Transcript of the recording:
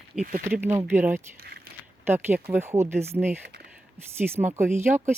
І потрібно вбирати, так як виходить з них всі смакові якості.